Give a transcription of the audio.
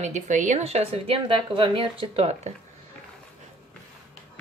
De făină și să vedem dacă va merge toată.